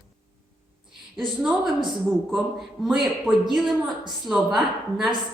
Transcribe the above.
З новим звуком ми поділимо слова на